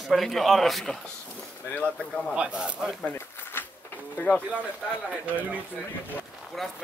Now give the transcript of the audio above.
Perki Arska. Meni laittaa kamat päälle. Nyt meni. Tilanne tällä hetkellä on se, että punaista.